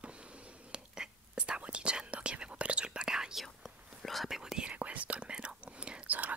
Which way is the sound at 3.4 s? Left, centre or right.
Centre.